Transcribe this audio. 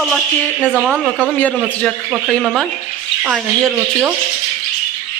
İnşallah ki ne zaman bakalım, yarın atacak. Bakayım hemen. Aynen yarın atıyor.